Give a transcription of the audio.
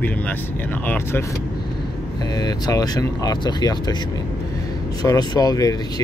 Bilməz. Yəni artıq çalışın, artıq yağ tökməyin. Sonra sual verdi ki,